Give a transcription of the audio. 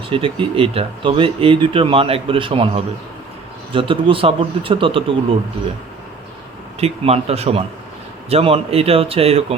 সেটা কি এইটা। তবে এই দুইটার মান একবারে সমান হবে, যতটুকু সাপোর্ট দিচ্ছে ততটুকু লোড দিবে, ঠিক মানটা সমান। যেমন এইটা হচ্ছে এরকম।